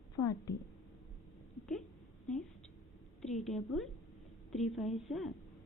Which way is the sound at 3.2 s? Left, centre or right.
Centre.